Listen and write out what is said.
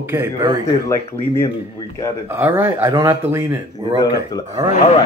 Okay, very good. Like lean in, we got it. All right, I don't have to lean in. We're okay. All right. All right.